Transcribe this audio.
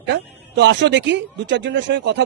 তো আসো দেখি দু চারজনের সঙ্গে কথা।